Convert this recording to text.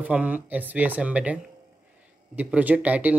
From SVS Embedded. The project title